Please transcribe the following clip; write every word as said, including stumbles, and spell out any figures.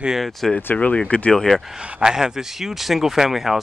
Here, it's a, it's a really a good deal here. I have this huge single family house.